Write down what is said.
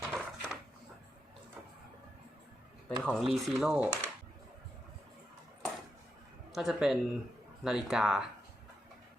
เป็นของ r e Zero น่าจะเป็นนาฬิกา